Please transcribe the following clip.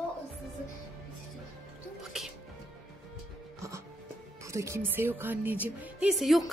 Bakayım. Aa, burada kimse yok anneciğim. Neyse yok.